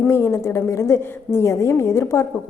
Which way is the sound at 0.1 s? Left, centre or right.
Left.